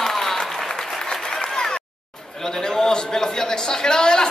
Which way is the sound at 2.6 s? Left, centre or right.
Centre.